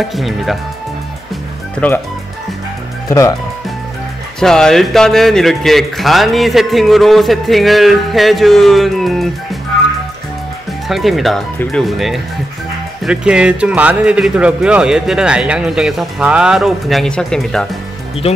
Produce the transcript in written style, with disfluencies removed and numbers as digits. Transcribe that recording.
킹입니다. 들어가. 자, 일단은 이렇게 간이 세팅으로 세팅을 해준 상태입니다. 개구리 우네. 이렇게 좀 많은 애들이 들어왔고요. 얘들은 알약농장에서 바로 분양이 시작됩니다. 이 정도.